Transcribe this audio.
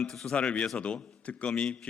수사를 위해서도 특검이.